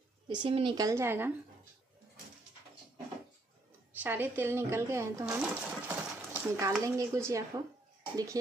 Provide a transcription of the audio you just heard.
इसी में निकल जाएगा। सारे तेल निकल गए हैं तो हम निकाल लेंगे गुजिया को। देखिए।